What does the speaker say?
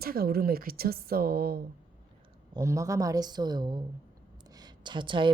차차가 울음을 그쳤어. 엄마가 말했어요. 차차의.